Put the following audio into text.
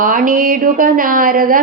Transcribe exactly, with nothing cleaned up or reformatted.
വാണിടുക Narada.